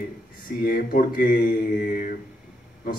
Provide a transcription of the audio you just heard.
Si es porque, no